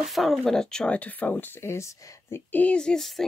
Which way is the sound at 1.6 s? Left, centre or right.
Left.